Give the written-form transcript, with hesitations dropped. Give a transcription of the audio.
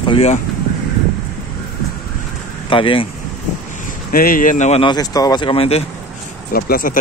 Olvida. Está bien. Y bueno, eso es todo básicamente. La plaza está